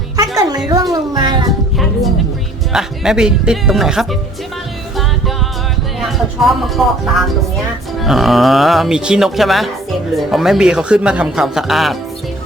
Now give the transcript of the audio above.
ถ้าเกิดมันร่วงลงมาล่ะ อ่ะแม่บีติดตรงไหนครับ เนี่ยเขาชอบมาเกาะตามตรงเนี้ย อ๋อ มีขี้นกใช่ไหม เต็มเลย พอแม่บีเขาขึ้นมาทำความสะอาด